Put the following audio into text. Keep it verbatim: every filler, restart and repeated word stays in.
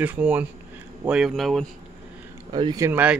Just one way of knowing. Uh, you can mag.